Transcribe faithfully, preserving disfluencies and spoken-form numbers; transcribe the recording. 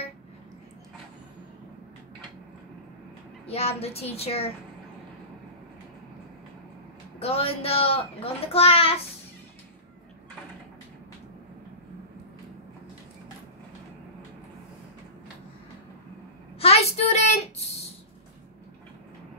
Yeah, I'm the teacher. Go in the, go in the class. Hi, students.